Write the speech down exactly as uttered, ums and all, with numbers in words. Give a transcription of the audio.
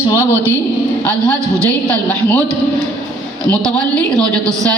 সভাপতি আলহাজ হুজাইফ আল মাহমুদ, মোতাওয়াল্লি রজতুস।